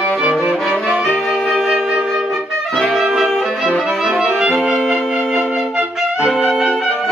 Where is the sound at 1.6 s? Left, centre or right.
Centre.